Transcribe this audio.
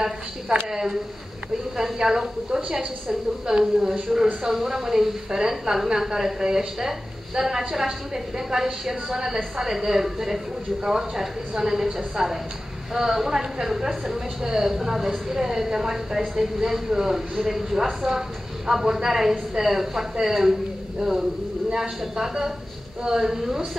Artiștii care intră în dialog cu tot ceea ce se întâmplă în jurul său, nu rămâne indiferent la lumea în care trăiește, dar în același timp, evident că are și el zonele sale de refugiu, ca orice artist, zone necesare. Una dintre lucrări se numește Buna Vestire, tematica este evident religioasă, abordarea este foarte neașteptată. Nu se